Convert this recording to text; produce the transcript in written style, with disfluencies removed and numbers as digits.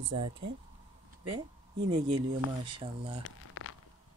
Zaten ve yine geliyor maşallah.